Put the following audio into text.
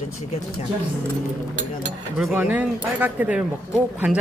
질겨지지 않게 올려놓고 물건은 빨갛게 되면 먹고 관자.